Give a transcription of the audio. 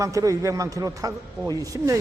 킬로, 200만 킬로 타고 10년.